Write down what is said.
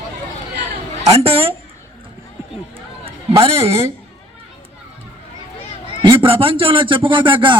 అంటే మరి ఈ ప్రపంచంలో చెప్పుకోదగ్గ.